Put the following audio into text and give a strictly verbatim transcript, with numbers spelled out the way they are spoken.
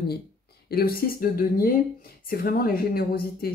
Et le six de denier, c'est vraiment la générosité.